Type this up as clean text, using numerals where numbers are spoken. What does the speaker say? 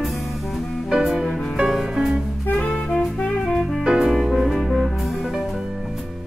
(no speech)